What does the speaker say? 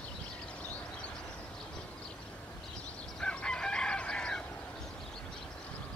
(no speech)